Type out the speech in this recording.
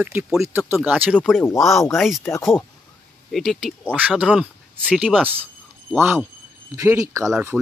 একটি পরিত্যক্ত গাছের উপরে। ওয়াও গাইস দেখো, এটি একটি অসাধারণ city bus. Wow, very colourful.